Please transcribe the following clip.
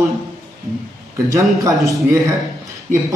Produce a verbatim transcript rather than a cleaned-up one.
जन्म का जो ये है ये।